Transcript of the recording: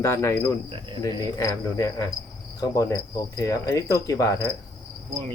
ด้านในนู่นนี่แอบดูเนี่ยอ่ะข้างบนเนี่ยโอเคครับอันนี้ตัวกี่บาทฮะ พวก